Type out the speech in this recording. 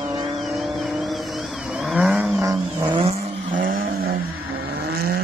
(no speech)